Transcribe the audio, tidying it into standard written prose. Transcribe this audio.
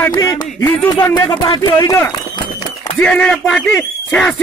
Party हिजो जन्मेको party होइन। GNLF party 86।